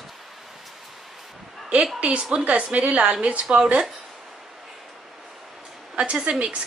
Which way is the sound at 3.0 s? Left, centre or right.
Right.